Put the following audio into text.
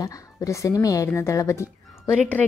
ഒരു സിനിമയായിരുന്നു ദളപതി. ഒരു